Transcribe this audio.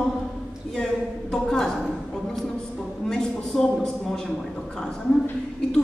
Je dokazana, odnosno nesposobnost možemo je dokazana i tu.